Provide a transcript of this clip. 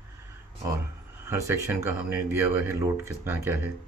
और हर सेक्शन का हमने दिया हुआ है लोड कितना क्या है।